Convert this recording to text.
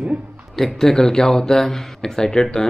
देखते हैं कल क्या होता है। एक्साइटेड तो हैं।